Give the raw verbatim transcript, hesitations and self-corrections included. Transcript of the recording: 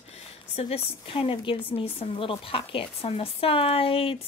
So this kind of gives me some little pockets on the sides.